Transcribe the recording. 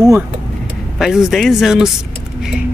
Rua faz uns 10 anos.